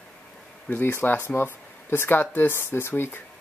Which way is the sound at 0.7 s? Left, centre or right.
Left.